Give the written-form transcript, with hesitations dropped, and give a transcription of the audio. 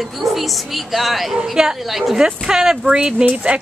A goofy, sweet guy. We really like him. This kind of breed needs